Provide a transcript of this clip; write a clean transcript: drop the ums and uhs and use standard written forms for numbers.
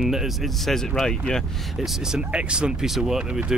It says it right, yeah. It's an excellent piece of work that we do.